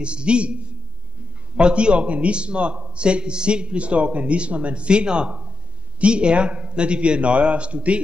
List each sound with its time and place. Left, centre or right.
0.0 s a man's voice: right
1.6 s a man's voice: right